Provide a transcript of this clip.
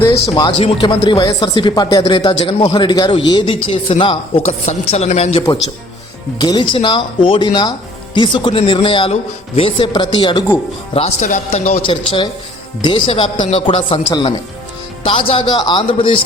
ఆంధ్రప్రదేశ్ మాజీ ముఖ్యమంత్రి వైఎస్ఆర్సీపీ పార్టీ అధినేత జగన్మోహన్ రెడ్డి గారు ఏది చేసినా ఒక సంచలనమే అని చెప్పొచ్చు. గెలిచినా ఓడినా తీసుకునే నిర్ణయాలు, వేసే ప్రతి అడుగు రాష్ట్ర వ్యాప్తంగా ఓ చర్చ, దేశవ్యాప్తంగా కూడా సంచలనమే. తాజాగా ఆంధ్రప్రదేశ్